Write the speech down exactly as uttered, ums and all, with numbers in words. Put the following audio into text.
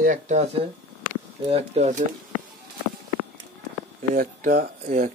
এই একটা আছে, এই একটা আছে, এই একটা, এই।